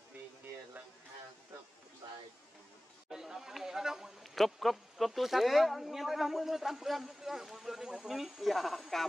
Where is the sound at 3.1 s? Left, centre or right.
Centre.